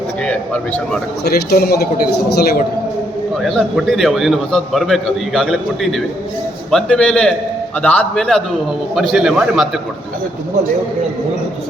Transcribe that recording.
ಅದಕ್ಕೆ ಪರ್ಮಿಷನ್ ಮಾಡಿ. ಸರ್, ಎಷ್ಟು ಅನುಮತಿ ಕೊಟ್ಟಿರಿ ಸರ್ ಹೊಸ ಲೇಔಟ್? ಎಲ್ಲ ಕೊಟ್ಟಿದ್ದೀವಿ. ಇನ್ನು ಹೊಸದು ಬರಬೇಕು, ಅದು ಈಗಾಗಲೇ ಕೊಟ್ಟಿದ್ದೀವಿ. ಬಂದ ಮೇಲೆ, ಅದಾದಮೇಲೆ ಅದು ಪರಿಶೀಲನೆ ಮಾಡಿ ಮತ್ತೆ ಕೊಡ್ತೀವಿ. ತುಂಬ ಲೇಔಟ್ಗಳಲ್ಲಿ ಮೂಲಭೂತ.